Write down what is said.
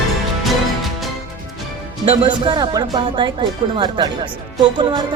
नमस्कार, आपण पाहताय कोकण वार्ता न्यूज. कोकण वार्ता.